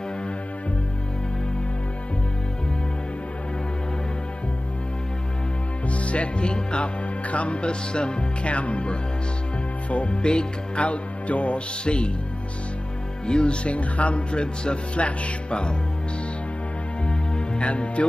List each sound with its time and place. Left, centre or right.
5.9 s music: left
7.2 s speech: left
9.8 s music: left
10.1 s speech: left
10.8 s speech: left
11.8 s speech: left
13.3 s speech: left
17.6 s speech: left